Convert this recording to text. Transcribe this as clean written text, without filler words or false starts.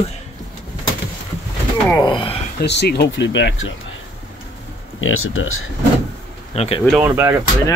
Oh, this seat hopefully backs up. Yes, it does. Okay, we don't want to back up right now.